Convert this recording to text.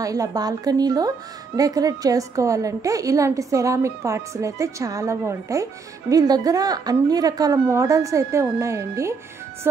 ఇలా బాల్కనీలో డెకరేట్ చేసుకోవాలంటే ఇలాంటి సెరామిక్ పార్ట్స్లు అయితే చాలా బాగుంటాయి. వీళ్ళ దగ్గర అన్ని రకాల మోడల్స్ అయితే ఉన్నాయండి. సో.